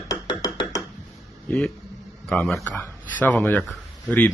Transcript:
І камерка. Все воно як рідне.